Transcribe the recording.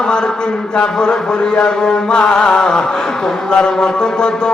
মার্কিন কাপড় পরিয়া গো মা, তোমরার মতো কত।